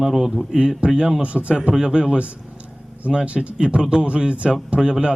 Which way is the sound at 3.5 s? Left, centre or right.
Right.